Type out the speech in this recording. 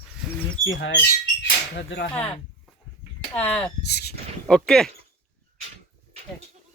मेथी आहे, गजरा आहे. ओके.